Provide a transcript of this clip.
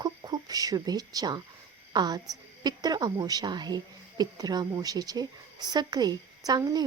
खूप खूप शुभेच्छा. आज पितृ अमावस्या आहे. पितृ अमावस्येचे सगळे चांगले.